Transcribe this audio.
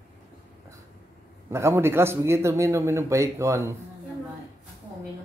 Nah, kamu di kelas begitu minum-minum Baygon. Aku mau minum.